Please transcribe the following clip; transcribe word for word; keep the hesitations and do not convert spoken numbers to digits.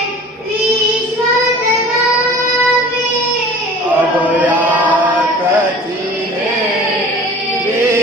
વિશ્વ જગાવે. અભયા કથિને.